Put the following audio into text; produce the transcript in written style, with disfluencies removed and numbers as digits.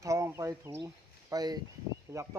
ทองไปถูไปขยับ